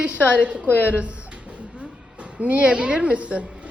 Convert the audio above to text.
İşareti koyarız. Niye bilir misin?